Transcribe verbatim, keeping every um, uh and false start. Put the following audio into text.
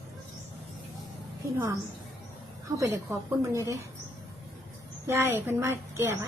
พี่น้อง เข้าไปเลยขอบคุณมันอยู่เด้ ยายเพิ่นมาแก้ผ้า